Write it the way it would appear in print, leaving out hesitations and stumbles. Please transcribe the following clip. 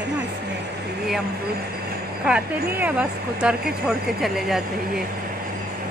ना इसमें, तो ये अमरूद खाते नहीं है, बस कुतर के छोड़ के चले जाते हैं ये।